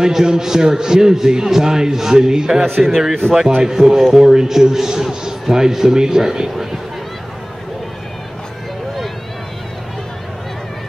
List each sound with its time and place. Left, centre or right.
0.0 s a man's voice: centre
2.6 s a man's voice: centre